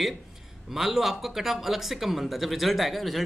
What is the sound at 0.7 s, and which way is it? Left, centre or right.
Speech, centre.